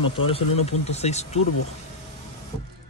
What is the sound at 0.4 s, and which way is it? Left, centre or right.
Speech, left.